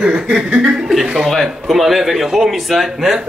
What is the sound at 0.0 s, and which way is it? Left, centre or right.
Chuckle, right.